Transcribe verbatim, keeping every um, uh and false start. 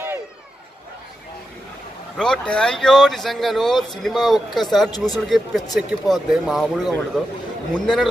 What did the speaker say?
Bro thank you. నిజంగాను cinema ఒక్కసారి చూసుడికి పిచ్చెక్కిపోద్ది, మామూలుగా ఉండదు. ముందన.